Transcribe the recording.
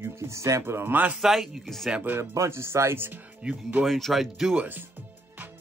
You can sample it on my site. You can sample it at a bunch of sites. You can go ahead and try Doas.